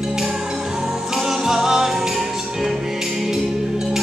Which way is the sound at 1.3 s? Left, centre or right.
Centre.